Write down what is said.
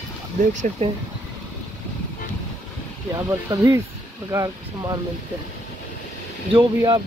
आप देख सकते हैं यहाँ पर सभी प्रकार के सामान मिलते हैं, जो भी आप।